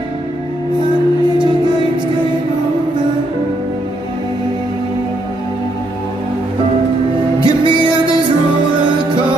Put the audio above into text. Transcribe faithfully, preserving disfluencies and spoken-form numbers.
I need your games, game over. Get me on this roller coaster.